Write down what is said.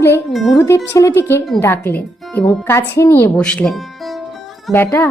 গুরুদেব ছেলেটিকে ডাকলেন এবং কাছে নিয়ে বসলেন। বেটা,